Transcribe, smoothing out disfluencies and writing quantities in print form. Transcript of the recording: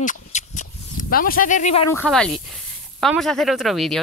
Vamos a derribar un jabalí. Vamos a hacer otro vídeo.